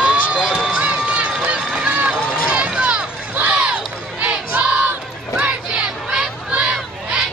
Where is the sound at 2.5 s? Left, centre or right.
Centre.